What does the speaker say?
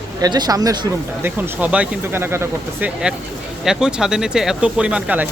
এই যে সামনের শোরুমটা দেখুন, সবাই কিন্তু কেনাকাটা করতেছে। একই ছাদের নিচে এত পরিমাণ কালেকশন।